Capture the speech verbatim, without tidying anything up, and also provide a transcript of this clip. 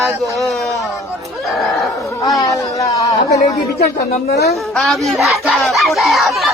গো আল্লাহ। আপনারা কি বিচার চান আপনারা? আমি বিচার।